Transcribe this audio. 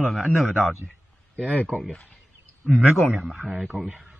Lo me, ane wa da ji. Ai kong ya. Me kong ya ma. Ai kong ya.